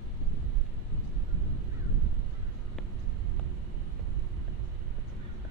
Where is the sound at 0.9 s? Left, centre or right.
Left.